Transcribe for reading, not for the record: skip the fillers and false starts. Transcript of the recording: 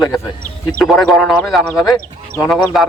গেছে। একটু পরে গণনা হবে, জানা যাবে জনগণ যার।